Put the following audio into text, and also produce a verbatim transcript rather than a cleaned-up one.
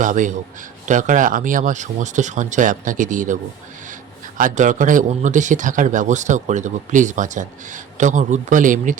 ভাবেই হোক, দরকার হয় আমি আমার সমস্ত সঞ্চয় আপনাকে দিয়ে দেবো, আর দরকার হয় অন্য দেশে থাকার ব্যবস্থাও করে দেবো, প্লিজ বাঁচান। তখন রুথ বলে, এমনিতে।